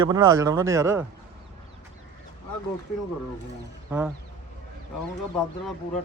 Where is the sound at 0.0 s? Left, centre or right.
Centre.